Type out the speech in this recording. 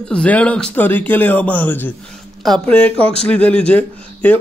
Z અક્ષ તરીકે લેવામાં આવે છે. આપણે એક અક્ષ લીધેલી છે એ.